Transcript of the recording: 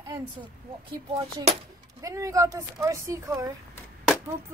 And so keep watching. Then we got this RC car. Hopefully.